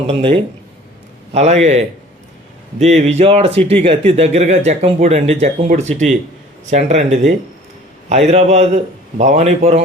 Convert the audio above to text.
ఉంటుంది. అలాగే విజయవాడ సిటీకి అతి దగ్గరగా జక్కంపూడి అండి. జక్కంపూడి సిటీ సెంటర్ అండి ఇది. హైదరాబాద్ భవానీపురం.